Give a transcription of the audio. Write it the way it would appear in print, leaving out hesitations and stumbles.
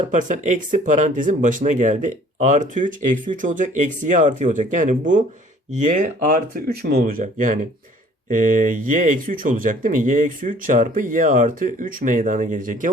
Çarparsam eksi parantezin başına geldi. Artı 3 eksi 3 olacak. Eksi y artı y olacak. Yani bu y artı 3 mü olacak? Yani y eksi 3 olacak değil mi? Y eksi 3 çarpı y artı 3 meydana gelecek. Ya.